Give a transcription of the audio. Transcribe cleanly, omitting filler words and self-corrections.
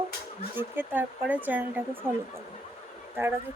দেখে তারপরে চ্যানেলটাকে ফলো করো। তার আগে।